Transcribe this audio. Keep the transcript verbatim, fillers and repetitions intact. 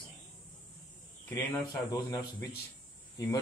Cranial nerves are those nerves which emerge.